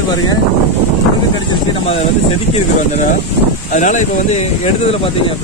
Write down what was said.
பாருங்க, முருங்கை கடிச்சிருச்சு. நம்ம அதை வந்து செதுக்கி இருக்கிறோம் அந்த. அதனால இப்போ வந்து எடுத்ததுல பாத்தீங்க.